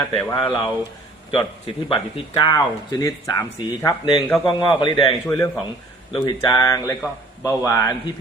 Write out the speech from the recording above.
แต่ว่าเราจดสิทธิบัตรอยู่ที่ 9 ชนิด 3 สีครับ1ข้าวกล้องงอกมะลิแดงช่วยเรื่องของโลหิตจาง และก็เบาหวานที่